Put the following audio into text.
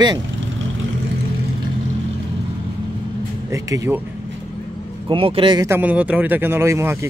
Bien. Es que yo... ¿Cómo cree que estamos nosotros ahorita que no lo vimos aquí?